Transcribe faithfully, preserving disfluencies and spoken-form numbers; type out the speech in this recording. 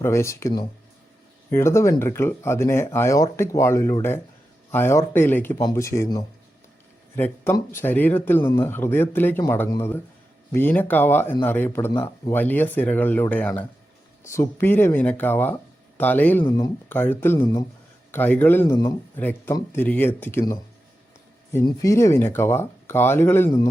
പ്രവേശിക്കുന്നു. ഇടത് വെൻട്രിക്കിൾ അതിനെ അയോർട്ടിക് വാൾവിലൂടെ അയോർട്ടയിലേക്ക് പമ്പ് ചെയ്യുന്നു. രക്തം ശരീരത്തിൽ നിന്ന് ഹൃദയത്തിലേക്ക് മടങ്ങുന്നത് വീനക്കാവ എന്നറിയപ്പെടുന്ന വലിയ സിരകളിലൂടെയാണ്. സുപ്പീരിയർ വീനക്കാവ തലയിൽ നിന്നും കഴുത്തിൽ നിന്നും കൈകളിൽ നിന്നും രക്തം തിരികെ എത്തിക്കുന്നു. ഇൻഫീരിയർ വീനക്കാവ കാലുകളിൽ നിന്നും.